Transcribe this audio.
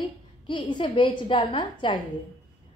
कि इसे बेच डालना चाहिए।